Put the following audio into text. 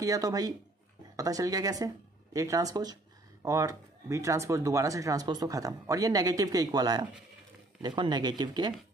किया तो भाई पता चल गया कैसे, ए ट्रांसपोज और बी ट्रांसपोज दोबारा से ट्रांसपोज तो ख़त्म, और ये नेगेटिव के इक्वल आया, देखो नेगेटिव के।